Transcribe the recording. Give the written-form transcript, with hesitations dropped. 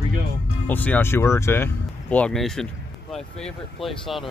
Here we go. We'll see how she works, eh? Vlog Nation. My favorite place on